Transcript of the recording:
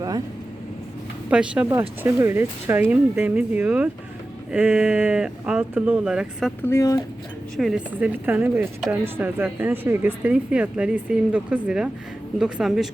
Var. Paşabahçe böyle çayım demi diyor. Altılı olarak satılıyor. Şöyle size bir tane böyle çıkarmışlar zaten. Şöyle göstereyim, fiyatları ise 29 lira 95.